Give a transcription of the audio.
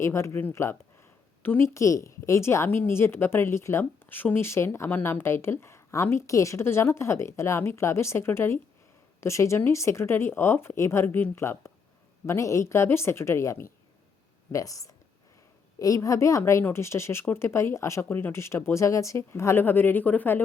Evergreen Club. তুমি কে? এই যে আমি নিজের ব্যাপারে লিখলাম, সুমি সেন আমার নাম, টাইটেল। আমি কে সেটা তো জানাতে হবে। তাহলে আমি ক্লাবের সেক্রেটারি, তো সেই জন্যই secretary of evergreen club, মানে এই ক্লাবের সেক্রেটারি আমি। ব্যাস, এইভাবে আমরা এই নোটিশটা শেষ করতে পারি। আশা করি নোটিশটা বোঝা গেছে। ভালোভাবে রেডি করে ফেলো।